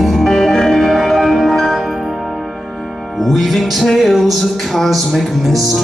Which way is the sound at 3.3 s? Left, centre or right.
Centre.